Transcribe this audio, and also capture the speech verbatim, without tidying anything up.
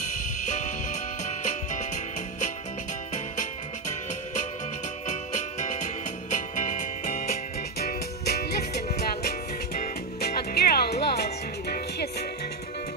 Listen, fellas, a girl loves for you to kiss her.